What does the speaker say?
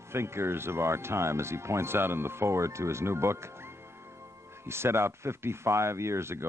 Thinkers of our time, as he points out in the foreword to his new book. He set out 55 years ago.